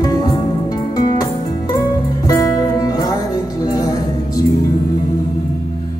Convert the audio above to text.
I'm mighty glad you.